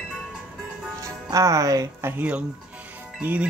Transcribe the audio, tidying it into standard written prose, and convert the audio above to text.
I heal. Need.